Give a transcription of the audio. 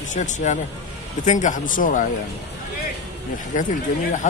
شيرش يعني بتنجح بسرعة يعني، من الحاجات الجميلة.